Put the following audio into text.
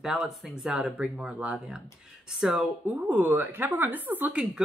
Balance things out and bring more love in. So, ooh, Capricorn, this is looking good.